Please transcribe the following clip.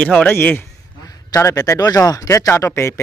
Dhau dab yim, tsa rau pem tais duab zog thiab tsa rau pem.